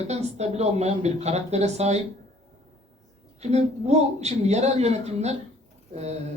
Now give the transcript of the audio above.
Stabil olmayan bir karaktere sahip. Şimdi yerel yönetimler.